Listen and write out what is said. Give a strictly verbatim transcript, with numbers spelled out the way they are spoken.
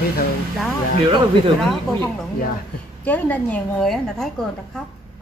Phi thường. Đó, Dạ. Điều rất là phi thường. Đó, cô không đụng vô. Dạ. Chứ nên nhiều người á, người ta thấy cô người ta khóc.